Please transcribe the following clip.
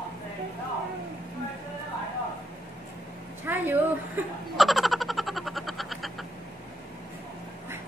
ใช่อยู่